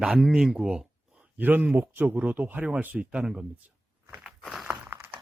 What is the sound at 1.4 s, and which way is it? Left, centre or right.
Speech, right.